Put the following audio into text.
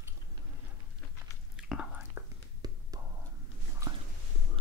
I like people.